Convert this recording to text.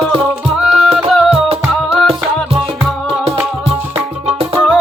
ভালোবাসার ঘর।